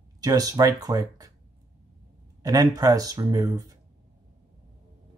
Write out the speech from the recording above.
Just right click and then press remove.